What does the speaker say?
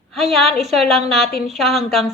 Hayan, isir lang natin siya hanggang